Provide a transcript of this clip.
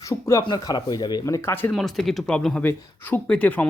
শুক্র আপনার খারাপ হয়ে যাবে, মানে কাছের মানুষ থেকে একটু প্রবলেম হবে, সুখ পেতে।